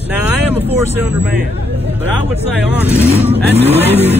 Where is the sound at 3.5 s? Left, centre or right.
Right.